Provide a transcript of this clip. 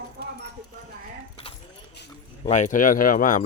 ไล่ทยอยทยอยมา